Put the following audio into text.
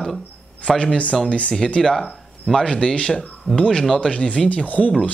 Faz menção de se retirar, mas deixa duas notas de 20 rublos.